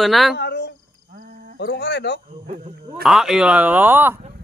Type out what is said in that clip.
Beunang. Warung karedok. Ah, iyalah.